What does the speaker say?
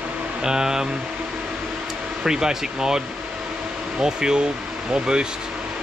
Pretty basic mod, more fuel, more boost.